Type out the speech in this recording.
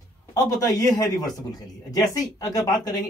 अब बताइए ये है रिवर्सिबल के लिए। जैसे ही अगर बात करेंगे।